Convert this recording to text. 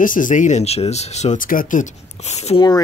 This is 8 inches, so it's got the 4